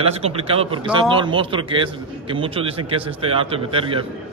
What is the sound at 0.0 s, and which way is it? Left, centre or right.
Speech, centre.